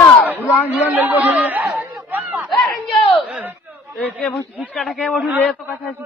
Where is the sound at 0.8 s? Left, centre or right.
Right.